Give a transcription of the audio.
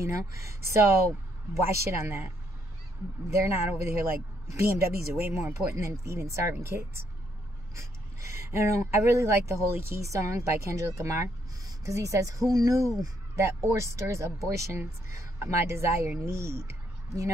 You know? So why shit on that? They're not over there like BMWs are way more important than feeding starving kids. I don't know. I really like the Holy Key song by Kendrick Lamar because he says, who knew that oysters, abortions, my desire need? You know?